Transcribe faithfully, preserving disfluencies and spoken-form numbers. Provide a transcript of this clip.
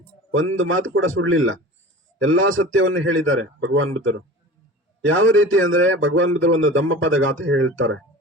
ಒಂದು ಮಾತು ಕೂಡ ಸುಳ್ಳಿಲ್ಲ, ಎಲ್ಲಾ ಸತ್ಯವನ್ನು ಹೇಳಿದ್ದಾರೆ ಭಗವಾನ್ ಬುದ್ಧರು. ಯಾವ ರೀತಿ ಅಂದ್ರೆ ಭಗವಾನ್ ಬುದ್ಧರು ಒಂದು ಧಮ್ಮಪದ ಗಾಥೆ ಹೇಳ್ತಾರೆ.